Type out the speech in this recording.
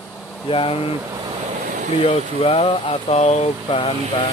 Yang beliau jual atau bahan-bahan.